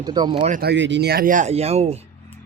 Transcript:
တော်တော်မောတယ်တာရွေဒီနေရာတွေကအရန်ကို။